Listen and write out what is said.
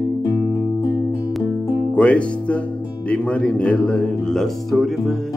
Questa di Marinella è la storia vera.